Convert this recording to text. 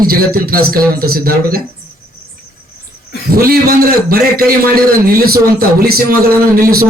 ಜಗತ್ತಿನ ತ್ರಾಸ ಕಳೆಯುವಂತ ಸಿದ್ಧಾರೂಢಗ. ಹುಲಿ ಬಂದ್ರೆ ಬರೇ ಕೈ ಮಾಡಿದ್ರೆ ನಿಲ್ಲಿಸುವಂತ, ಹುಲಿ ಸಿಂಹಗಳನ್ನು ನಿಲ್ಲಿಸುವ.